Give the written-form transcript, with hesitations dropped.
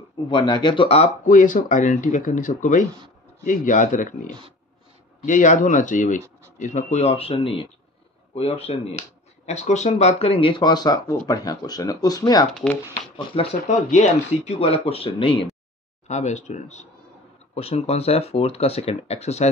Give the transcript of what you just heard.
1 आ गया। तो आपको ये सब आइडेंटिफाई करनी सबको भाई, ये याद रखनी है, ये याद होना चाहिए भाई, इसमें कोई ऑप्शन नहीं है, कोई ऑप्शन नहीं है। नेक्स्ट क्वेश्चन बात करेंगे, थोड़ा सा वो बढ़िया क्वेश्चन है, उसमें आपको वक्त लग सकता है और ये MCQ वाला क्वेश्चन नहीं है। हाँ भाई स्टूडेंट्स, क्वेश्चन कौन सा है, फोर्थ का सेकंड एक्सरसाइज।